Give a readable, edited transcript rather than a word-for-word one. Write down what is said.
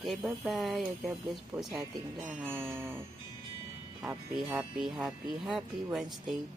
Okay, bye-bye. God bless po sa ating lahat. Happy, happy, happy, happy Wednesday.